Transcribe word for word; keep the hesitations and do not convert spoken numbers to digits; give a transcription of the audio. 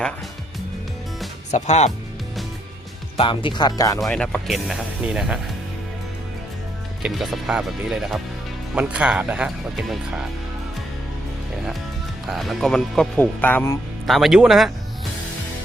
ฮะ สภาพ ตามที่คาดการไว้นะปะเก็นนะฮะนี่นะฮะ ปะเก็นก็สภาพแบบนี้เลยนะครับ มันขาดนะฮะปะเก็นมันขาด นี่นะฮะขาดแล้วก็มันก็ผูกตามตามอายุนะฮะ